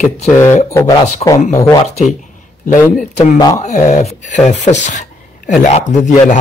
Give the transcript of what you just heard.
أوبراسكوم هوارتي لين تم فسخ العقد ديالها.